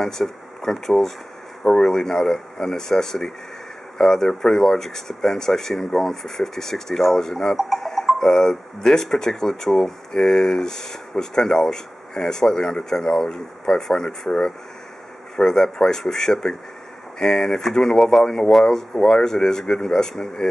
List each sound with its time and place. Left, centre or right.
0.0 s speech: centre
7.7 s cowbell: centre
8.2 s speech: centre